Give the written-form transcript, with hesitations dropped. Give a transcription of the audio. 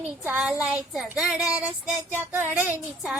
चालायचं गड्या रस्त्याच्या कडेनी.